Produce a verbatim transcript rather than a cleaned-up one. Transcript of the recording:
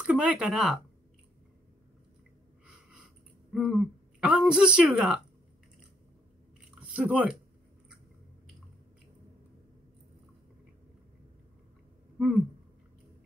く前から、うん、あんず臭が、すごい。うん。